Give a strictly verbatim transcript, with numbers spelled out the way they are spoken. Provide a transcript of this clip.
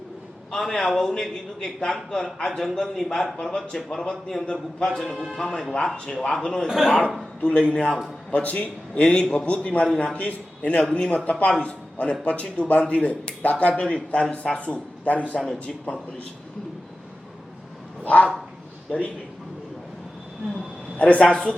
અને આ વહુને કીધું કે એક કામ કર, આ જંગલની બહાર પર્વત છે, પર્વતની અંદર ગુફા છે અને ગુફામાં એક વાઘ છે, વાઘનો એક વાળ તું લઈને આવ, પછી એની ભભૂતિ મારી નાખીશ, એને અગ્નિમાં તપાવીશ અને પછી તું બાંધી લે. તાકાત નથી, તારી સાસુ તારી સામે જીભ પણ ખોલી શકે. વાઘ ડરી ગઈ. અરે સાસુ.